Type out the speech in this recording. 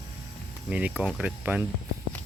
Mini concrete pond.